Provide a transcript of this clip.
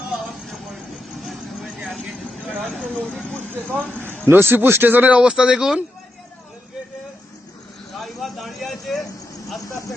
নসিপুর স্টেশনের অবস্থা দেখুন। ড্রাইভার দাঁড়িয়ে আছে, আস্তে আস্তে।